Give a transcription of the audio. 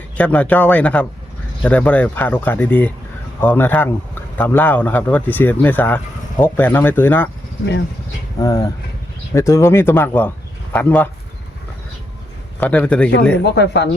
แคปหน้าจอไว้นะครับ จะได้บ่ได้พลาดโอกาสดีๆ ของแนวทางตำลาวนะครับ ในวันที่ 11 เมษา 68 เนาะแม่ตุ้ยเนาะ แม่น เออ แม่ตุ้ยบ่มีตัวมักบ่ ฝันบ่ ฝันได้ไปแต่ได้กินเลย ช่วงนี้บ่ค่อยฝัน